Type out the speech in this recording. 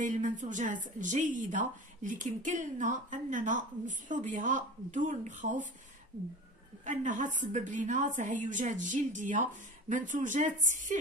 المنتوجات الجيدة اللي كيمكن لنا اننا ننصحوا بها دون خوف انها تسبب لنا تهيجات جلدية. منتوجات.